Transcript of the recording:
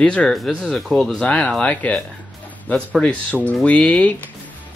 This is a cool design. I like it. That's pretty sweet.